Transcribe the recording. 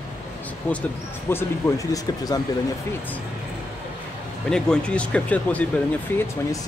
You're supposed to be going through the scriptures and building your faith. When you're going through the scriptures, you're supposed to be building your faith. When you see